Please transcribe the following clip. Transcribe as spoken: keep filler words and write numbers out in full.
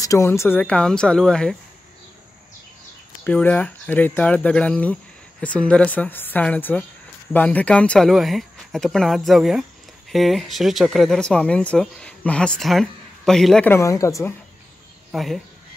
स्टोनचं जे काम चालू आहे, पिवळ्या रेताळ दगडांनी हे सुंदर असं स्थानाचं बांधकाम चालू आहे. आता आपण आत जाऊया. हे श्री चक्रधर स्वामींचं महास्थान पहिल्या क्रमांकाचं आहे.